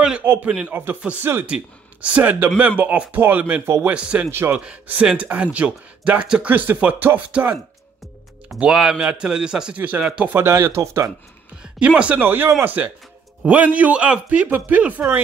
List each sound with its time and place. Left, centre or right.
0.2 s speech: right
1.4 s speech: centre
2.4 s a man's voice: right; by 6.5 s centre
6.5 s a man's voice: right
8.5 s a man's voice: centre
9.8 s a man's voice: right
10.3 s speech: right
11.6 s a man's voice: centre